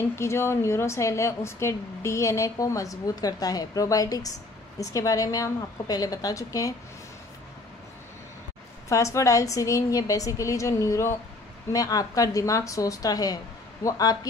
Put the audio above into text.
की जो न्यूरोसेल है उसके डीएनए को मजबूत करता है। प्रोबायोटिक्स इसके बारे में हम आपको पहले बता चुके हैं। फास्फेटिडिलसेरिन ये बेसिकली जो न्यूरो में आपका दिमाग सोचता है वो आपकी।